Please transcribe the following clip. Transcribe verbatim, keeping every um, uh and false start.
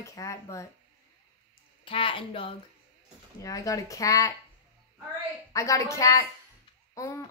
Cat, but Cat and dog. Yeah, I got a cat. All right. I got a cat. Um.